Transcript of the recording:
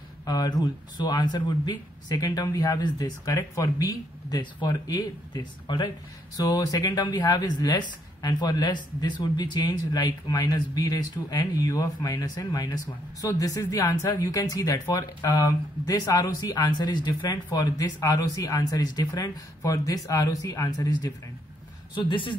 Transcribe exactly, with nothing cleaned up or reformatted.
uh, rule. So answer would be, second term we have is this, correct? For B this, for A this. All right, so second term we have is less, and for less this would be changed like minus b raised to n u of minus n minus one. So this is the answer. You can see that for um, this R O C answer is different, for this R O C answer is different, for this R O C answer is different. So this is